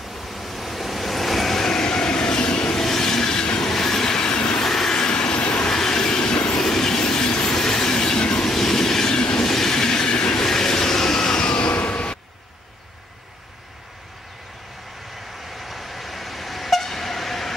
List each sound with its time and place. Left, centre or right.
0.1 s waves: centre
1.6 s train: centre
2.7 s train: centre
4.6 s train: centre
4.9 s train: left
5.7 s train: centre
6.5 s train: centre
8.5 s train: centre; by 11.7 s left
11.7 s vehicle: left
15.5 s vehicle: centre